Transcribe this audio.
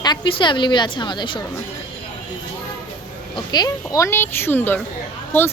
এক পিসও অ্যাভেলেবেল আছে আমাদের শোরুমে। ওকে, অনেক সুন্দর।